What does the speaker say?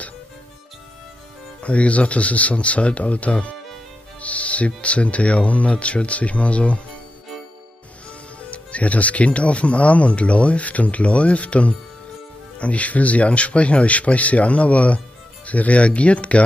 Wie gesagt, das ist so ein Zeitalter, 17. Jahrhundert, schätze ich mal so. Sie hat das Kind auf dem Arm und läuft und läuft und ich will sie ansprechen, aber ich spreche sie an, aber sie reagiert gar